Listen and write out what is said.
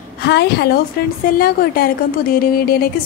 Hi hello friends, എല്ലാ കൂട്ടുകാർക്കും പുതിയൊരു വീഡിയോയിലേക്ക്.